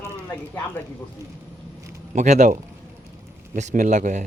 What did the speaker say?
মুখে দাও, বিসমিল্লাহ কয়ে।